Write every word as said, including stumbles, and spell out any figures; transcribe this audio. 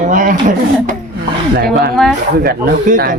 หลายบ้านคือกันเนาะ คือกัน